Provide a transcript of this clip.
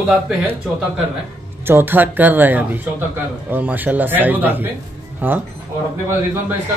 दांत पे है, चौथा कर रहा है। चौथा कर रहा है अभी। चौथा कर रहा है और माशाल्लाह साइज देखिए। हाँ, और अपने पास रिजवान भाई इसका।